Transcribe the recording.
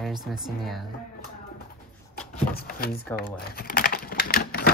There's Missing Meow. Yes, please go away.